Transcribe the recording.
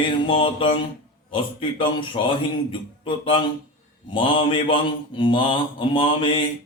মতং অস্থিতং সহিং যুক্ততাং মামেবং মামে।